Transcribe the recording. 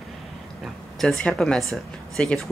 Ja, het zijn scherpe messen. Zij geeft.